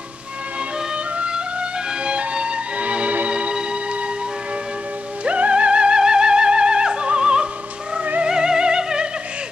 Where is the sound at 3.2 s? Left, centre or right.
Right.